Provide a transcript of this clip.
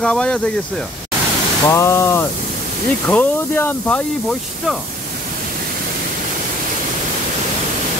가봐야 되겠어요. 와, 이 거대한 바위 보이시죠?